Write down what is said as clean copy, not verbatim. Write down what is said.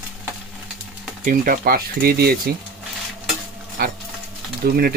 ডিমটা পাশ ফিরিয়ে দিয়েছি, আর 2 মিনিট।